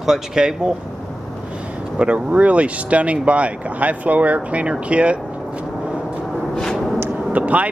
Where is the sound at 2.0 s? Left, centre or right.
Right.